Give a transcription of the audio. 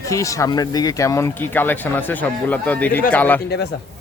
কি সামনের দিকে কেমন কি কালেকশন আছে সবগুলা তো দেখি কালার। তিনটা বেচা।